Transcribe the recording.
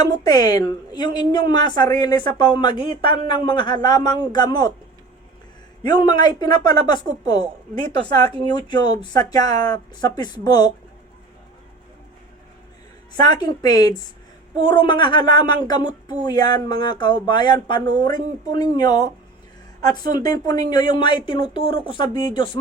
Gamutin yung inyong mga sarili sa pamamagitan ng mga halamang gamot. Yung mga ipinapalabas ko po dito sa aking YouTube, sa Facebook, sa aking page, puro mga halamang gamot po yan, mga kaubayan. Panoorin po ninyo at sundin po ninyo yung mga itinuturo ko sa videos.